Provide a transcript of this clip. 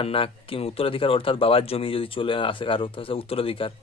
না কি উত্তরাধিকার অর্থাৎ বাবার জমি যদি চলে আসে কারো, তাহলে উত্তরাধিকার।